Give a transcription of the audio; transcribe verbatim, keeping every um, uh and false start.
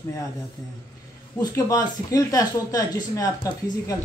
में आ जाते हैं। उसके बाद स्किल टेस्ट होता है, जिसमें आपका फिज़िकल।